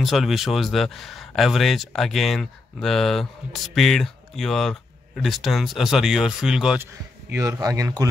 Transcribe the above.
Console which shows the average, again the speed, your distance, sorry, your fuel gauge, your again.